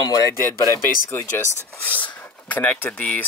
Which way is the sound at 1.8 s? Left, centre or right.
Left.